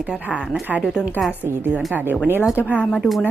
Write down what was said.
กระถางนะคะโดยต้นกล้า4 เดือนค่ะ เดี๋ยววันนี้เราจะพามาดูนะ